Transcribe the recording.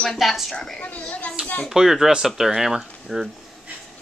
Want that strawberry. And pull your dress up there, Hammer. You're.